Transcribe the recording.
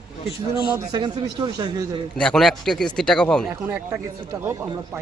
কিছুদিনের মধ্যে second semester শেষ হয়ে যাবে। কিন্তু এখন একটা কিস্তির টাকা পাওনি? এখন একটা কিস্তির টাকাও আমরা পাই।